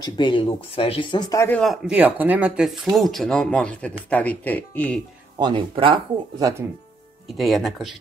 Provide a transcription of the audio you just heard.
Znači, beli luk sveži sam stavila. Vi ako nemate, slučajno možete da stavite i onaj u prahu. Zatim ide jedna kašičica.